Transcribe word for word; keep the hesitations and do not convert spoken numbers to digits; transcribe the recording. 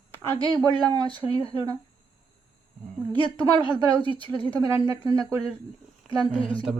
আগেই বললাম আমার শরীর ভালো না, গিয়ে তোমার ভাত বাড়া উচিত ছিল, যেহেতু আমি রান্না টান্না করে ক্লান্ত হয়ে গেছি। তারপরে।